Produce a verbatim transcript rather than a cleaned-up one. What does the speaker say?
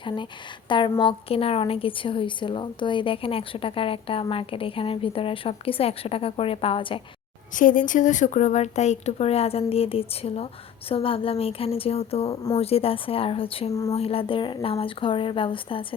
এখানে তার মগ কেনার অনেক ইচ্ছে হয়েছিল। তো এই দেখেন একশো টাকার একটা মার্কেট, এখানের ভিতরে সব কিছু একশো টাকা করে পাওয়া যায়। সেদিন ছিল শুক্রবার, তাই একটু পরে আজান দিয়ে দিচ্ছিল। সো ভাবলাম এখানে যেহেতু মসজিদ আছে আর হচ্ছে মহিলাদের নামাজ ঘরের ব্যবস্থা আছে।